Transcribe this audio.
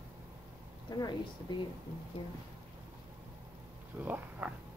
They're not used to being in here.